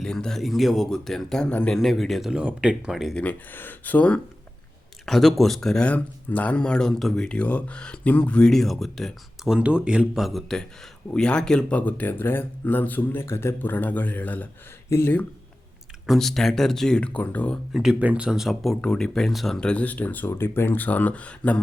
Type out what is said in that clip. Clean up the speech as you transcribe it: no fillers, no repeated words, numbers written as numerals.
ಇಲ್ಲಿಂದ ಹಿಂಗೆ ಹೋಗುತ್ತೆ ಅಂತ ನಾನು ನಿನ್ನೆ ವೀಡಿಯೋದಲ್ಲೂ ಅಪ್ಡೇಟ್ ಮಾಡಿದ್ದೀನಿ. ಸೊ ಅದಕ್ಕೋಸ್ಕರ ನಾನು ಮಾಡೋವಂಥ ವೀಡಿಯೋ ನಿಮ್ಗೆ ವೀಡಿಯೋ ಆಗುತ್ತೆ, ಒಂದು ಎಲ್ಪ್ ಆಗುತ್ತೆ. ಯಾಕೆ ಎಲ್ಪ್ ಆಗುತ್ತೆ ಅಂದರೆ, ನಾನು ಸುಮ್ಮನೆ ಕತೆ ಪುರಾಣಗಳು ಹೇಳಲ್ಲ. ಇಲ್ಲಿ ಒಂದು ಸ್ಟ್ರಾಟರ್ಜಿ ಇಟ್ಕೊಂಡು, depends on support, depends on resistance, depends on ನಮ್ಮ.